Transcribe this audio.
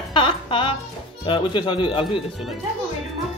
Which way shall I do it? I'll do it this way. Whichever way, no matter.